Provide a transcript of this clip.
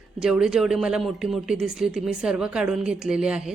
जेवढी जेवढी मला मोठी मोठी दिसली ती मी सर्व काढून घेतलेली आहे.